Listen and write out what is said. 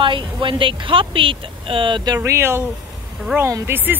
When they copied the real Rome, this is